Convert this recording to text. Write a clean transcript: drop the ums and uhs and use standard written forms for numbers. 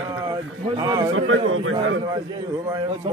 सबैको हो पैसा।